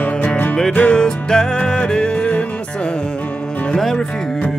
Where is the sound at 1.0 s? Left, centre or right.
Centre.